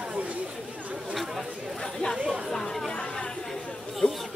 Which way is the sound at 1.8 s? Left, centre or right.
Centre.